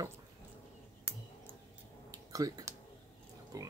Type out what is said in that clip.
Click. Boom.